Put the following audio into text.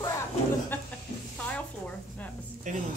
Tile floor. That was. Anyone